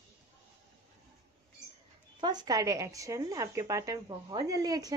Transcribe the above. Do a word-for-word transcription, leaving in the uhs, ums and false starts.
First card है action. आपके partner बहुत जल्दी एक्शन।